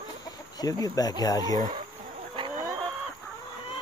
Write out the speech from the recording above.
She'll get back out here.